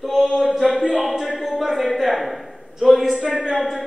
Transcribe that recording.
तो जब भी ऑब्जेक्ट को ऊपर फेंकते हैं हम, जो इंस्टेंट में ऑब्जेक्ट।